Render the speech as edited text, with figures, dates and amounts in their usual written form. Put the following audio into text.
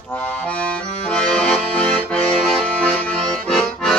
(no speech)